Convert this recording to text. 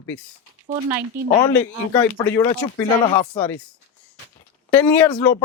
Rupees. 499. Only. ఇంకా ఇప్పుడు చూడొచ్చు, పిల్లల హాఫ్ సారీస్, 10 ఇయర్స్ లోపల.